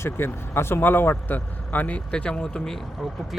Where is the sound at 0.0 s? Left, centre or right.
Left.